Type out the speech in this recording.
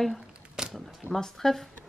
To taki must have.